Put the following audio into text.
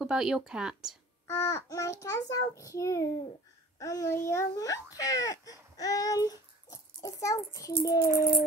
About your cat. My cat's so cute. I love my cat. It's so cute.